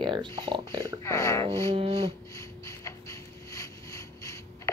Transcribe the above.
Yeah, there's a clock there.